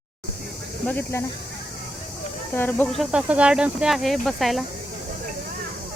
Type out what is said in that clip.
बघितलं ना? तर बघू शकता, असं गार्डन आहे बसायला.